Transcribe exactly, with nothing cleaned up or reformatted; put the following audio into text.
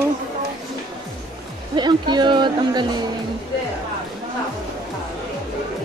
Ay, ang cute. Ang galing.